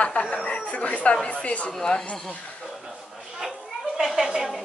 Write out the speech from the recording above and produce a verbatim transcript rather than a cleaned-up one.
すごいサービス精神のある。